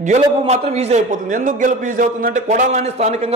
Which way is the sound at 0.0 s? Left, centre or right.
Right.